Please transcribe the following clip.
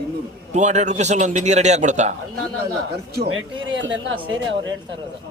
200 ರುಪೀಸಲ್ಲಿ ಒಂದು ಬಿಂದಿಗೆ ರೆಡಿ ಆಗ್ಬಿಡುತ್ತಾ? ಖರ್ಚು. ಮೆಟೀರಿಯಲ್ ಎಲ್ಲ ಸೇರಿ ಅವ್ರು ಹೇಳ್ತಾ ಇರೋದು.